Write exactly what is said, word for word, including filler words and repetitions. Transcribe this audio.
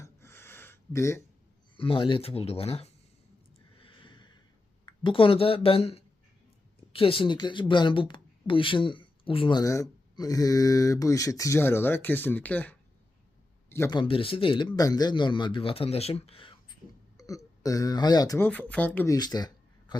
Bir maliyeti buldu bana. Bu konuda ben kesinlikle yani bu bu işin uzmanı, e, bu işi ticari olarak kesinlikle yapan birisi değilim. Ben de normal bir vatandaşım. E, hayatımı farklı bir işte.